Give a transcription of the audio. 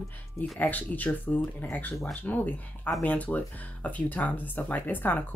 You can actually eat your food and actually watch the movie. I've been to it a few times and stuff like that. It's kind of cool.